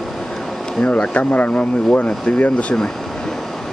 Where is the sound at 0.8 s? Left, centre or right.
Left.